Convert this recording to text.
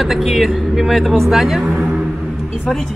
Такие мимо этого здания. И смотрите,